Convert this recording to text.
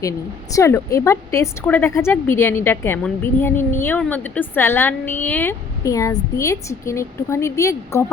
চলো এবার টেস্ট করে দেখা যাক বিরিয়ানিটা কেমন। বিরিয়ানি নিয়ে ওর মধ্যে একটু স্যালাড নিয়ে, পেঁয়াজ দিয়ে, চিকেন একটুখানি দিয়ে।